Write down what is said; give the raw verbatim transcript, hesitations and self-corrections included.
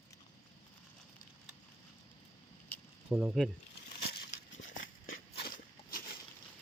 คุณน้องเพ่น